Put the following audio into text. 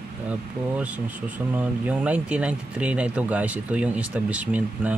Tapos, ang susunod, yung 1993 na ito guys, ito yung establishment ng